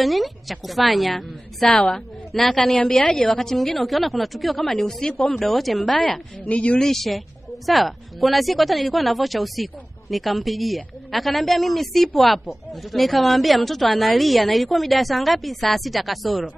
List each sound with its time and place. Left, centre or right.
0.0 s a woman's voice: centre
5.9 s a woman's voice: centre
6.8 s a woman's voice: centre